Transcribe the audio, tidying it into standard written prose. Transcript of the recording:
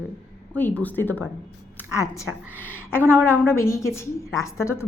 ওই বুঝতেই তো পারো। আচ্ছা, এখন আবার আমরা বেরিয়ে গেছি। রাস্তাটা তো।